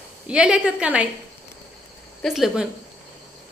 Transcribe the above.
यायला येतात का नाही कसलं पण.